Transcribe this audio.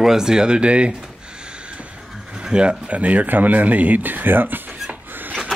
Was the other day. Yeah, and you're coming in to eat. Yeah.